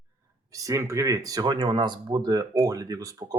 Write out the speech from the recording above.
Всім привіт! Сьогодні у нас буде огляд і розпаковка.